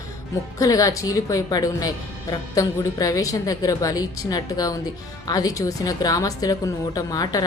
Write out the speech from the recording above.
ముక్కలుగా చీలిపోయి పడి ఉన్నాయి. రక్తం గుడి ప్రవేశం దగ్గర బలి ఇచ్చినట్టుగా ఉంది. అది చూసిన గ్రామస్తులకు నోట మాట.